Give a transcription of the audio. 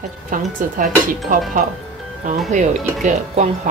防止它起泡泡，然后会有一个光滑。